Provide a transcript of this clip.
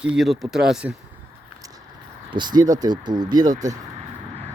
Які їдуть по трасі. Поснідати, пообідати.